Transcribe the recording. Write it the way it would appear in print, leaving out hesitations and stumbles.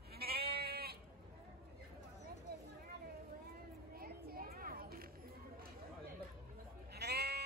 Doesn't matter where I'm ready now.